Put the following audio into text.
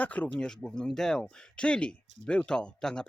Jak również główną ideą, czyli był to tak naprawdę